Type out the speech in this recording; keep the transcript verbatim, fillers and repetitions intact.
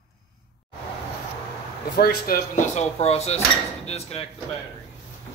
The first step in this whole process is to disconnect the battery.